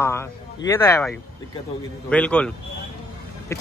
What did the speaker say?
हाँ ये तो है भाई, दिक्कत होगी थी। बिल्कुल।